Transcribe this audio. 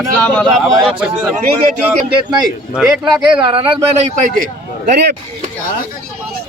ठीक आहे, ठीक आहे, देत नाही. 1,01,000लाच बैल पाहिजे गरीब.